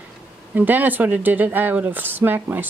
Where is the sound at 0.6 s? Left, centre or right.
Right.